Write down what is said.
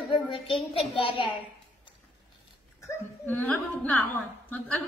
We're working together. Nabusog na ako.